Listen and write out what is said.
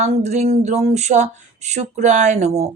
দ্রিং দ্রং স শুক্রায় নমঃ।